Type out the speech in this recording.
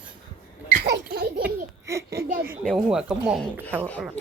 เดี๋ยวหัวก็มองโต๊ะหรอก